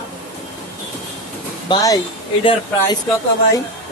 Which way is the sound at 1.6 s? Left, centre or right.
Centre.